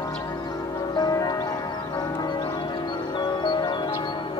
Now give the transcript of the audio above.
(no speech)